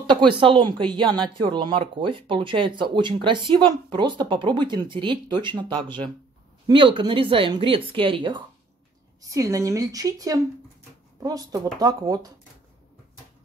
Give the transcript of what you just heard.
Вот такой соломкой я натерла морковь. Получается очень красиво. Просто попробуйте натереть точно так же. Мелко нарезаем грецкий орех. Сильно не мельчите. Просто вот так вот.